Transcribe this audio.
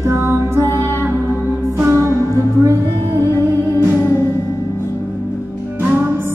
Gone down from the bridge. I'm